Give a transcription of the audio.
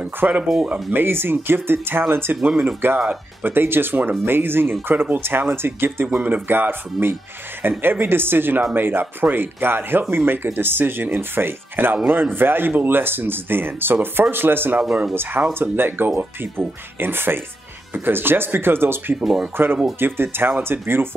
Incredible, amazing, gifted, talented women of God, but they just weren't amazing, incredible, talented, gifted women of God for me. And every decision I made, I prayed, God, help me make a decision in faith. And I learned valuable lessons then. So the first lesson I learned was how to let go of people in faith. Because just because those people are incredible, gifted, talented, beautiful,